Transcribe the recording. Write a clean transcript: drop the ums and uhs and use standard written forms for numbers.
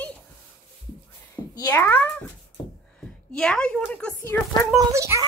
Yeah? Yeah, you want to go see your friend Molly?